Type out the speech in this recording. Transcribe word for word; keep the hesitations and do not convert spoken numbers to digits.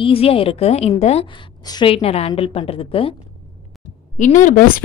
ஈஸியாக இருக்குது இந்த ஸ்ட்ரெயிட்னர் ஹேண்டில் பண்ணுறதுக்கு. இன்னொரு பெஸ்ட்.